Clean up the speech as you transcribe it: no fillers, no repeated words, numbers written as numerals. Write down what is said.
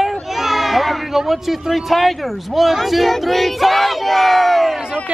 Yeah. All right, we're going to go 1, 2, 3, Tigers. 1, 2, 3, Tigers! Okay.